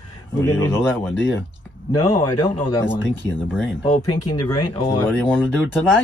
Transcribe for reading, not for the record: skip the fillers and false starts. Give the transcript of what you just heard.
You don't know that one, do you? No, I don't know that one. That's Pinky and the Brain. Oh, Pinky and the Brain. Oh, so what do you want to do tonight?